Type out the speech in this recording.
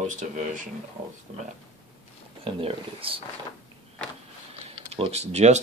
Poster version of the map. And there it is. Looks just